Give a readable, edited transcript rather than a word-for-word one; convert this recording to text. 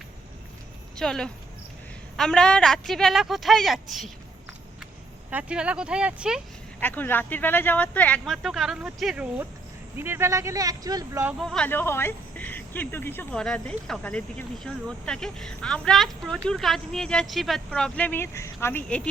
চলো, আমরা রাত্রিবেলা কোথায় যাচ্ছি? রাত্রিবেলা কোথায় যাচ্ছি? এখন রাতের বেলা যাওয়ার তো একমাত্র কারণ হচ্ছে রোদ। দিনের বেলা গেলে অ্যাকচুয়াল ব্লগও ভালো হয়, কিন্তু কিছু করার নেই, সকালের দিকে ভীষণ রোদ থাকে। আমরা আজ প্রচুর কাজ নিয়ে যাচ্ছি, but problem is আমি এটি।